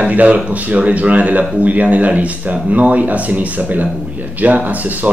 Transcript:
Candidato al Consiglio regionale della Puglia nella lista Noi a Sinistra per la Puglia, già assessore.